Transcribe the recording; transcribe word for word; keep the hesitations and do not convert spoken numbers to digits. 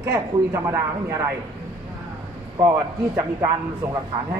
แค่คุยธรรมดาไม่มีอะไร ก่อนที่จะมีการส่งหลักฐานให้